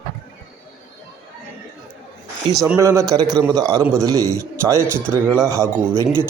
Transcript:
ಈ ಸಮ್ಮೇಳನ ಕಾರ್ಯಕ್ರಮದ ಆರಂಭದಲ್ಲಿ ಛಾಯಾಚಿತ್ರಗಳ ಹಾಗೂ ವ್ಯಂಗ್ಯ.